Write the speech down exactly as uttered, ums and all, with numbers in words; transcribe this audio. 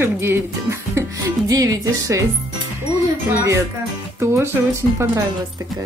девять, девять и шесть лет. Тоже очень понравилась такая.